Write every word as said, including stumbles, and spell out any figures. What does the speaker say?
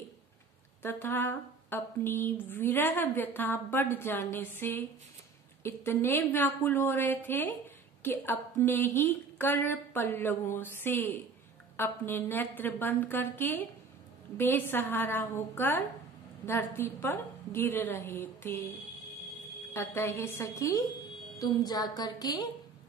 तथा अपनी विरह व्यथा बढ़ जाने से इतने व्याकुल हो रहे थे कि अपने ही कर पल्लवों से अपने नेत्र बंद करके बेसहारा होकर धरती पर गिर रहे थे। अतः हे सखी, तुम जाकर के।